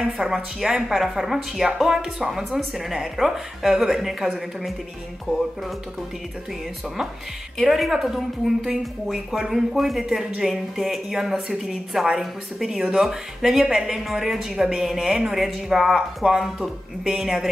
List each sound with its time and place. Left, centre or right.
0.0 s a woman's voice: centre
7.5 s a woman's voice: centre
12.7 s a woman's voice: centre